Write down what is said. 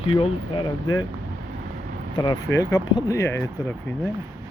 Yol herhalde trafiğe kapalı ya, trafiğine.